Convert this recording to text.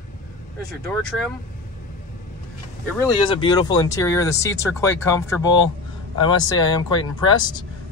There's your door trim. It really is a beautiful interior. The seats are quite comfortable. I must say I am quite impressed.